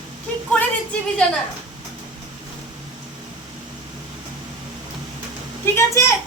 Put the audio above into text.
ঠিক করে দিচ্ছি বিছানা, ঠিক আছে?